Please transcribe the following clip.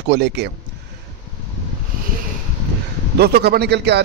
को लेके। दोस्तों खबर निकल के आ